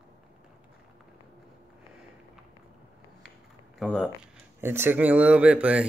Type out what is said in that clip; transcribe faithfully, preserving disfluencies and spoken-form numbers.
Hold up. It took me a little bit, but